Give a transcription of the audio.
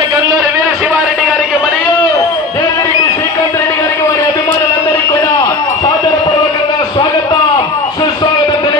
గంగూరి వీరశివారెడ్డి గారికి మరియు దేవిరెడ్డి శ్రీకాంత్ రెడ్డి గారికి వారి అభిమానులందరికీ కూడా సాదరపూర్వకంగా స్వాగతం సుస్వాగతం.